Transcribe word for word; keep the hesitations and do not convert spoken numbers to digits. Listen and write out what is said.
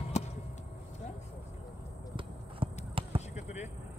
Și cât e?